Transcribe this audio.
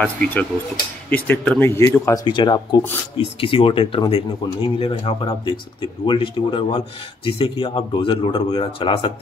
खास फीचर दोस्तों, इस ट्रैक्टर में ये जो खास फीचर है आपको इस किसी और ट्रैक्टर में देखने को नहीं मिलेगा। यहाँ पर आप देख सकते हैं डुअल डिस्ट्रीब्यूटर वाल, जिसे कि आप डोजर लोडर वगैरह चला सकते।